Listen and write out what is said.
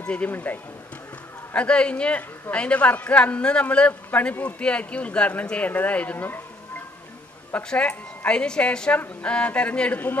സാഹചര്യമുണ്ടായി. അത് കഴിഞ്ഞ് അതിന്റെ വർക്ക് അന്ന് നമ്മൾ പണി പൂർത്തിയാക്കി ഉദ്ഘാടനം ചെയ്യേണ്ടതായിരുന്നു. പക്ഷേ അതിന് ശേഷം തെരഞ്ഞെടുപ്പും.